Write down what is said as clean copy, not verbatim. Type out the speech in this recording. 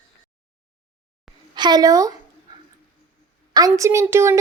Hello, 5 minute കൊണ്ട്.